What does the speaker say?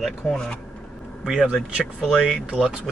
That corner. We have the Chick-fil-A Deluxe with